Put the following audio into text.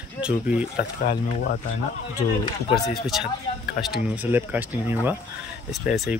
जो भी तत्काल में वो आता है ना, जो ऊपर से इस पर छत कास्टिंग नहीं, स्लैब कास्टिंग नहीं हुआ, इस पर ऐसे ही।